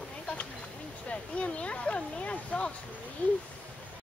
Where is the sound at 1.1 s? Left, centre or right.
Left.